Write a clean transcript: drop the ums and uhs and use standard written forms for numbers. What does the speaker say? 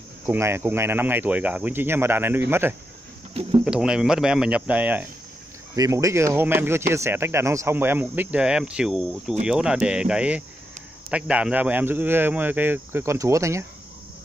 Cùng ngày là 5 ngày tuổi cả quý anh chị nhé, mà đàn này nó bị mất rồi. Cái thùng này bị mất mà em mà nhập này. Vì mục đích hôm em có chia sẻ tách đàn xong xong mà em mục đích để em chủ yếu là để cái tách đàn ra mà em giữ cái con chúa thôi nhé.